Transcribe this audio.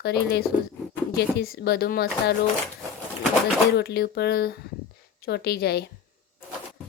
કરી લઈશું, જેથી બધો મસાલો બધી રોટલી ઉપર ચોંટી જાય.